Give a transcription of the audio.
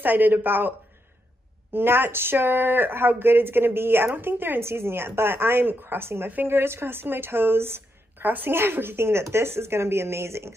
Excited about. Not sure how good it's gonna be. I don't think they're in season yet, but I'm crossing my fingers, crossing my toes, crossing everything that this is gonna be amazing.